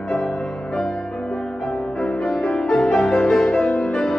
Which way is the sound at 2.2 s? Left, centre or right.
Centre.